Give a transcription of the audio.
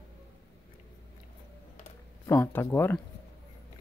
Pronto, agora.